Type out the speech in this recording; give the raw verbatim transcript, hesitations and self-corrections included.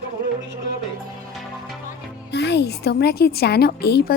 Guys, তোমরা কি জানো এই?